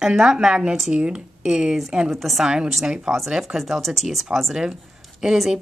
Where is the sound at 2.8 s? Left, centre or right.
Centre.